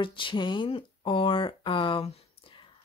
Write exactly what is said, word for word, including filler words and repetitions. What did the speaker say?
Chain or um,